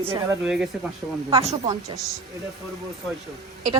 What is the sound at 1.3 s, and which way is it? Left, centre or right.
Speech, right.